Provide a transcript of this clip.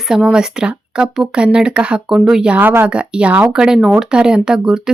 ಸಮವಸ್ತ್ರ, ಕಪ್ಪು ಕನ್ನಡಕ ಹಾಕೊಂಡು ಯಾವಾಗ ಯಾವ ಕಡೆ ನೋಡ್ತಾರೆ ಅಂತ.